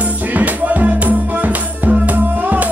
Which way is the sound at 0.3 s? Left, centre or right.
Right.